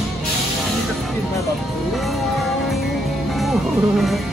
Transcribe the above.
นี่ก็กินมาแบบโอ้